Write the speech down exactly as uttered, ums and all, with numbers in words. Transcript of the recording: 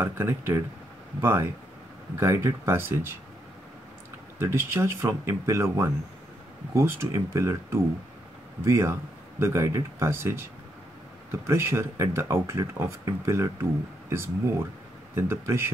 Are connected by guided passage. The discharge from impeller one goes to impeller two via the guided passage. The pressure at the outlet of impeller two is more than the pressure.